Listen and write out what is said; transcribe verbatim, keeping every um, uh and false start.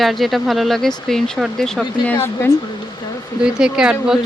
যার যেটা ভালো লাগে স্ক্রিনশট দিয়ে শপে নিয়ে আসবেন। দুই থেকে আট বছর।